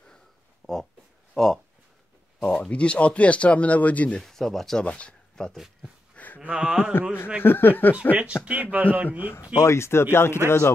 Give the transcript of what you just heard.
O, o, o, widzisz? O, tu jeszcze mamy narodziny. Zobacz, zobacz, Patryk. No, różnego typu świeczki, baloniki. O, i styropianki to wiadomo.